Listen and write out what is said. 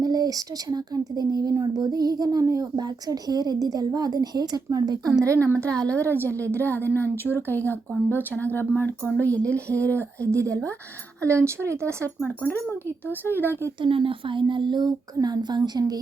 ಆಮೇಲೆ ಎಷ್ಟು ಚೆನ್ನಾಗಿ ಕಾಣ್ತಿದೆ ನೀವೇ ನೋಡ್ಬೋದು. ಈಗ ನಾನು back side hair ಎದ್ದಿದೆ ಅಲ್ವಾ, ಅದನ್ನು ಹೇಗೆ ಸೆಟ್ ಮಾಡಬೇಕು ಅಂದರೆ, ನಮ್ಮ ಹತ್ರ aloe vera gel ಇದ್ದರೆ ಅದನ್ನು ಒಂಚೂರು ಕೈಗೆ ಹಾಕ್ಕೊಂಡು ಚೆನ್ನಾಗಿ ರಬ್ ಮಾಡಿಕೊಂಡು ಎಲ್ಲೆಲ್ಲಿ ಹೇರ್ ಎದ್ದಿದೆ ಅಲ್ವಾ ಅಲ್ಲಿ ಒಂಚೂರು ಈ ಥರ ಸೆಟ್ ಮಾಡಿಕೊಂಡ್ರೆ ಮುಗೀತು. ಸೊ ಇದಾಗಿತ್ತು ನನ್ನ ಫೈನಲ್ ಲುಕ್ ನಾನು ಫಂಕ್ಷನ್ಗೆ.